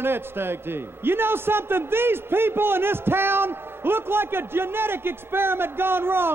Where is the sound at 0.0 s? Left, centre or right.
Right.